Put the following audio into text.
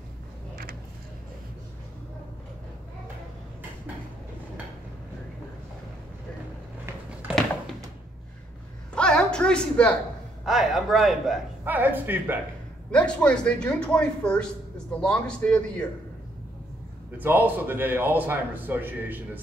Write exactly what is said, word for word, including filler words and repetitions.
Hi, I'm Tracy Beck. Hi, I'm Brian Beck. Hi, I'm Steve Beck. Next Wednesday, June twenty-first, is the longest day of the year. It's also the day Alzheimer's Association is